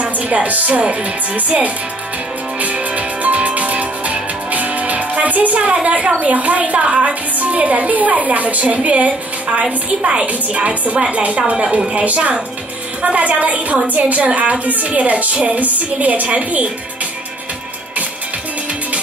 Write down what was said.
相机的摄影极限。那接下来呢，让我们也欢迎到 RX 系列的另外两个成员 RX 100以及 RX One 来到我们的舞台上，让大家呢一同见证 RX 系列的全系列产品。